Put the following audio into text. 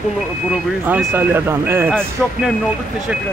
Grubuyuz biz. Antalya'dan, evet. Evet, çok memnun olduk. Teşekkür ederim.